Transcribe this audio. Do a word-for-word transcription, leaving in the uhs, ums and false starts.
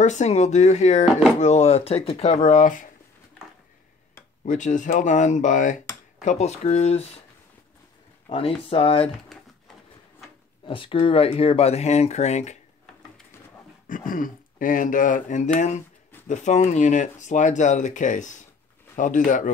First thing we'll do here is we'll uh, take the cover off, which is held on by a couple screws on each side, a screw right here by the hand crank, and, uh, and then the phone unit slides out of the case. I'll do that real